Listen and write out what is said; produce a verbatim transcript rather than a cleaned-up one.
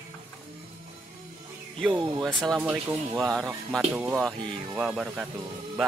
Yo, assalamualaikum warahmatullahi wabarakatuh.